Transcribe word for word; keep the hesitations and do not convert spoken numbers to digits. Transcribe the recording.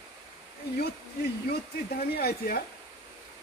यो यो चाहिँ दामी आएछ यार।